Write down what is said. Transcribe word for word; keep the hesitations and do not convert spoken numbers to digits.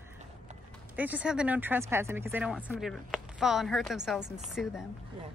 They just have the no trespassing because they don't want somebody to fall and hurt themselves and sue them. Yeah.